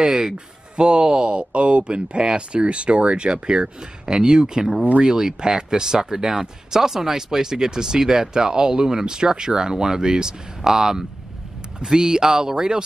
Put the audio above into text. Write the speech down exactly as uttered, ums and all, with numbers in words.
Big, full, open pass-through storage up here, and you can really pack this sucker down. It's also a nice place to get to see that uh, all aluminum structure on one of these. Um, the uh, Laredo